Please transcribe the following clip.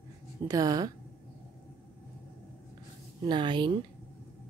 The nine.